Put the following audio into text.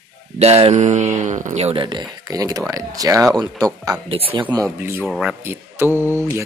Dan ya udah deh, kayaknya gitu aja untuk update-nya. Aku mau beli wrap itu ya.